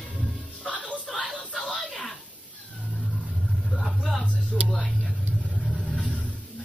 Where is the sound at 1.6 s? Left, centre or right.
Centre.